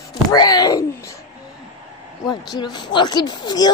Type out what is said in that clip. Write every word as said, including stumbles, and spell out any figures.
Friend! Want you to fucking feel.